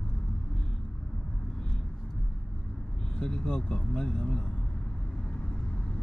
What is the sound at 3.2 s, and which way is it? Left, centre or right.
Speech, centre.